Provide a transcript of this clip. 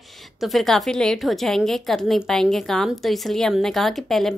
तो फिर काफ़ी लेट हो जाएंगे, कर नहीं पाएंगे काम। तो इसलिए हमने कहा कि पहले।